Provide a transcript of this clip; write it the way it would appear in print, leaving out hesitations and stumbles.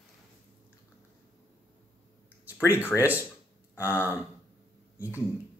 It's pretty crisp. You can